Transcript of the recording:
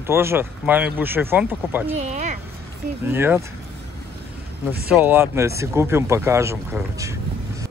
Тоже? Маме будешь iPhone покупать? Нет. Нет? Ну все, ладно, если купим, покажем, короче.